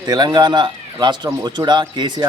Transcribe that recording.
తెలంగాణ రాష్ట్రం వచ్చుడా కేసీఆర్.